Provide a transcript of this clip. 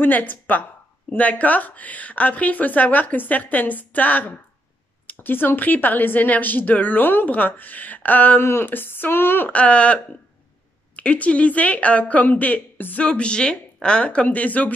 N'êtes pas. D'accord? Après, il faut savoir que certaines stars qui sont prises par les énergies de l'ombre sont utilisées comme des objets, hein, comme des objets.